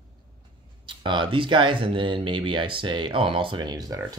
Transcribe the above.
These guys, and then maybe I say, oh, I'm also going to use that